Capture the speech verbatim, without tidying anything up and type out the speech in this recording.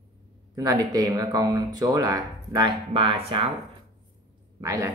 Chúng ta đi tìm cái con số là đây ba sáu bảy lẻ.